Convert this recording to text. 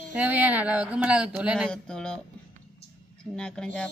தேவையான அளவுக்கு மிளகுத்தூள் என்ன? மிளகுத்தூளோ சின்னாக்களும்.